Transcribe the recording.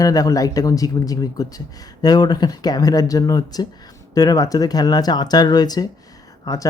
এখানে দেখো লাইটটা কেমন ঝিকমিক ঝিকমিক করছে। যাই হোক, ওটা এখানে ক্যামেরার জন্য হচ্ছে। তো এটা বাচ্চাদের খেলনা আছে, আচার রয়েছে, আচার।